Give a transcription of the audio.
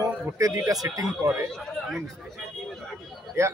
ଗୋଟେ ଦୁଇଟା ସିଟିଂ ପରେ ଆମେ ନିଷ୍ପତ୍ତି। ଏହା।